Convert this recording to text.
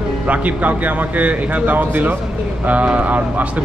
রাকিব কালকে আমাকে এখানে দাওয়াত দিল, আর আসতে।